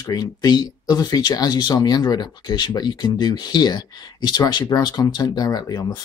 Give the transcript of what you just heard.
Screen. The other feature, as you saw in the Android application, but you can do here, is to actually browse content directly on the